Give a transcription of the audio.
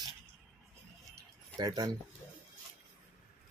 Pattern.